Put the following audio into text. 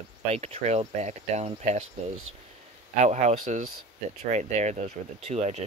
Bike trail back down past those outhouses that's right there. Those were the two I just